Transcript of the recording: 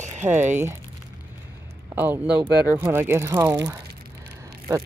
Okay. I'll know better when I get home. But